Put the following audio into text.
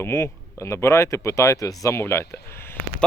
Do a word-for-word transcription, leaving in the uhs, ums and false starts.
Тому набирайте, питайте, замовляйте.